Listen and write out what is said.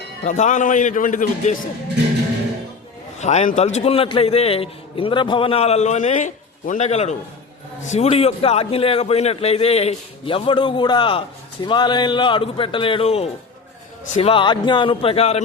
ప్రధానమైనటువంటిది ఉద్దేశం. ఆయన తలుచుకున్నట్లయితే ఇంద్రభవనాలలోనే ఉండగలడు. శివుడి యొక్క ఆజ్ఞ లేకపోయినట్లయితే ఎవ్వడూ కూడా శివాలయంలో అడుగు పెట్టలేడు. శివ ఆజ్ఞాను ప్రకారం.